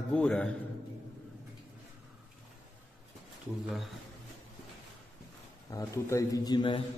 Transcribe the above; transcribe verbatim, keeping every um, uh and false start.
Górę. Tu za... A tutaj widzimy.